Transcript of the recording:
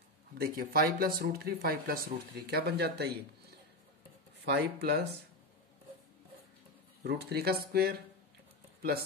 देखिए 5 plus root 3 5 plus root 3 क्या बन जाता है ये 5 प्लस रूट 3 का स्क्वायर प्लस।